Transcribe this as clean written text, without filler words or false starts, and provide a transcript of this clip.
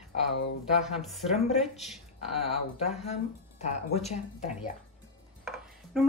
او دا هم سره مرچ او دا هم وچه دڼیا.